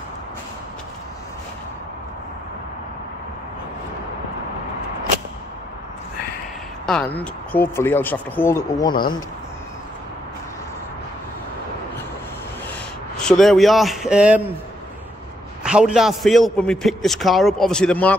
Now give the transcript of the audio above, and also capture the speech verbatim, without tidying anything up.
And hopefully I'll just have to hold it with one hand. So there we are. Um, how did I feel when we picked this car up? Obviously the Mark